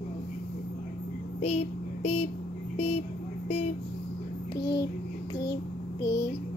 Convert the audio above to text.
Beep, beep, beep, beep. Beep, beep, beep.